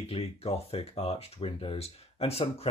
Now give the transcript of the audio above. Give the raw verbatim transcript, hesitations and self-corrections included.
Gothic arched windows and some